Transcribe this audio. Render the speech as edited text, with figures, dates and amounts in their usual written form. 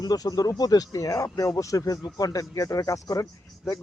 সুন্দর সুন্দর উপদেশ নিয়ে আপনি অবশ্যই ফেসবুক কন্টেন্ট ক্রিয়েটরের কাজ করেন। দেখবেন।